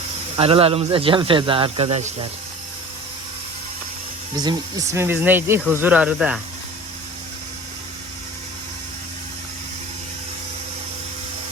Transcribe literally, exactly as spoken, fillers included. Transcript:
Arılarımıza can feda arkadaşlar. Bizim ismimiz neydi? Huzur Arı'da.